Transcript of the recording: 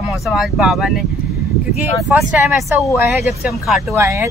मौसम आज बाबा ने, क्योंकि फर्स्ट टाइम ऐसा हुआ है जब से हम खाटू आए हैं।